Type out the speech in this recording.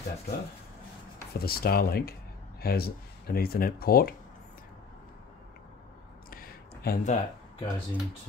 Adapter for the Starlink has an Ethernet port, and that goes into